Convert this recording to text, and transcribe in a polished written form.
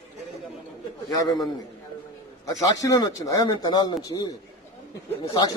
50 మంది. అది సాక్షిలోనే వచ్చింది. అయ్యా మేము తెనాలి నుంచి సాక్షి.